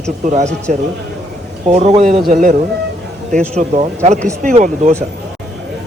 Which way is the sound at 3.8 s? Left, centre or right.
Right.